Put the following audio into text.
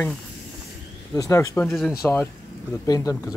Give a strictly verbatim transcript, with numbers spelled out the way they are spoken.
There's no sponges inside because I've binned them because